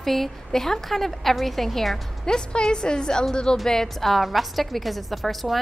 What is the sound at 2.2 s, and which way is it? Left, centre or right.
A woman's voice, centre.